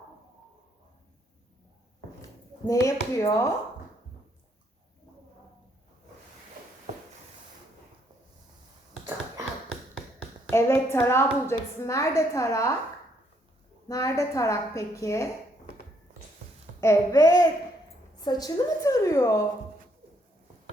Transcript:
Ne yapıyor? Evet, tarağı bulacaksın. Nerede tarak? Nerede tarak peki? Evet. Saçını mı tarıyor?